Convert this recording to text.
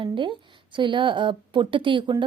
అండి. సో ఇలా పొట్టు తీయకుండా.